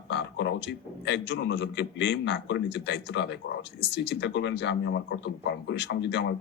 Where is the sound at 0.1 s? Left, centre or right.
Left.